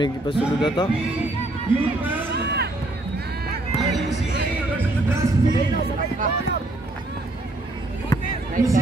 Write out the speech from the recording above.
Pasulod na to.